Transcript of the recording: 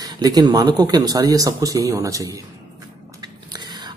लेकिन मानकों के अनुसार ये सब कुछ यही होना चाहिए।